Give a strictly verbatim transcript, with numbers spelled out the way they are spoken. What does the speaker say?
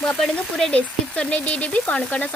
ମୁଁ ଆପଣଙ୍କୁ ପୁରା ଡେସ୍କ୍ରିପସନ୍ରେ ଦେଇଦେବି କ'ଣ କ'ଣ।